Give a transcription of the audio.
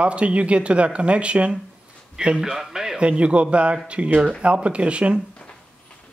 After you get to that connection, then you go back to your application.